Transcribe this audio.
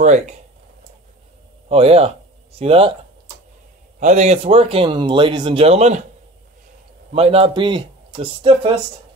Break. Oh yeah, see that? I think it's working, ladies and gentlemen. Might not be the stiffest.